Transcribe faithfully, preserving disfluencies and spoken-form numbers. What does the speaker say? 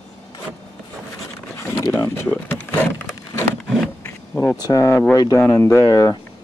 Get onto it. Little tab right down in there.